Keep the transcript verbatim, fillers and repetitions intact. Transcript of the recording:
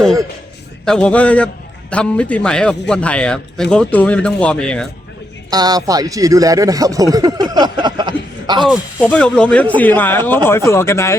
แต่ผมก็จะทำมิติใหม่ให้กับฟุตบอลไทยครับเป็นโค้ชประตูไม่จำเป็นต้องวอร์มเองครับ อ่าฝากอิชิดูแลด้วยนะครับผม เอ้าผมไปอบรม เอ เอฟ ซี มาเขาบอกให้ฝึก organize.